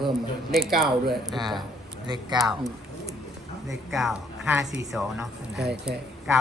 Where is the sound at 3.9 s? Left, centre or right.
Centre.